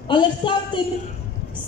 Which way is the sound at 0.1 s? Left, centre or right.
Centre.